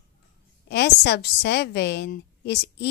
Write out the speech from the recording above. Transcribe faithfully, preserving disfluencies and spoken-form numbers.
S sub seven is